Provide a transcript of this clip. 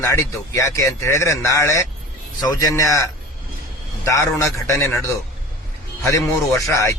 ನಾಡಿದ್ದು. ಯಾಕೆ ಅಂತ ಹೇಳಿದ್ರೆ, ನಾಳೆ ಸೌಜನ್ಯ ದಾರುಣ ಘಟನೆ ನಡೆದು 13 ವರ್ಷ ಆಯ್ತು.